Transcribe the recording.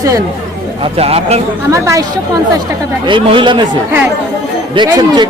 আচ্ছা, আপনার আমার 2250 টাকা ব্যাগ। এই মহিলা নেছে? হ্যাঁ। দেখছেন, চেক।